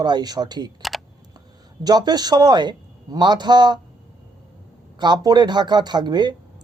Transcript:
করাই সঠিক। জপের সময় মাথা কাপড়ে ঢাকা থাকবে।